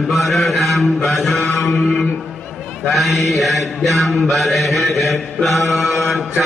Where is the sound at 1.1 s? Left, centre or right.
Centre.